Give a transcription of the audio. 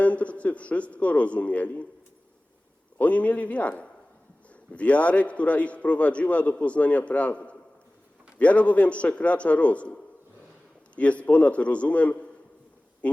Mędrcy wszystko rozumieli? Oni mieli wiarę. Wiarę, która ich prowadziła do poznania prawdy. Wiara bowiem przekracza rozum. Jest ponad rozumem.